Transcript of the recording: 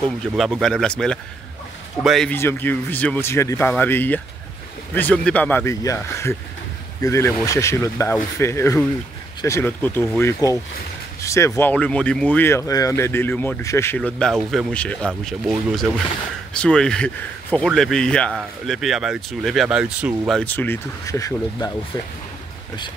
Monchè, mwen pa nan plas mwen la. Ou bay vizyon m ki vizyon m on ti jan depaman peyi a. Vizyon m depaman peyi a. Gen de lè fò w chèche lòt bagay ou fè. Chèche lòt kote ou voye kò w. C'est voir le monde et mourir, emmerder le monde, chèche lòt bagay ou fè, monchè. Ah, monchè, bon, se sou, fò konn lè peyi a pa ret sou, lè peyi a pa ret sou ou, pa ret sou li tou. Chèche lòt bagay ou fè.